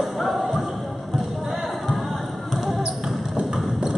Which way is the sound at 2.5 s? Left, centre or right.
Centre.